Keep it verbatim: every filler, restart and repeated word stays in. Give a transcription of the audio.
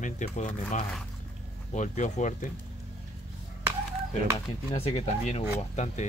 Fue donde más golpeó fuerte. Pero en Argentina sé que también hubo bastante.